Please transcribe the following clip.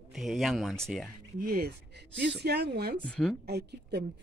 The young ones here. Yes, these young ones, I keep them.